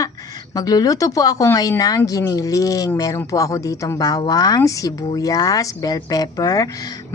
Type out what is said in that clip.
Magluluto po ako ngayon ng giniling. Meron po ako ditong bawang, sibuyas, bell pepper,